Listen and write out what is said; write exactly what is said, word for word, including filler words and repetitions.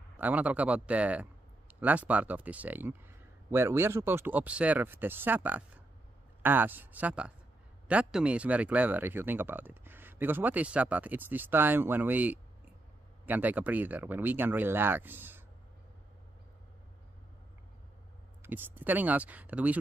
I want to talk about the last part of this saying, where we are supposed to observe the Sabbath as Sabbath. That to me is very clever if you think about it. Because what is Sabbath? It's this time when we can take a breather, when we can relax. It's telling us that we should